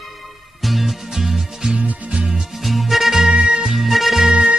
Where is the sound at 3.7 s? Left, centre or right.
Centre.